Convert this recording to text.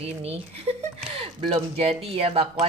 Ini belum jadi ya bakwan.